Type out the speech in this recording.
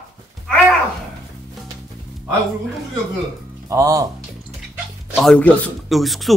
아, 우리 운동 중이야 그. 아, 여기가 여기 숙소.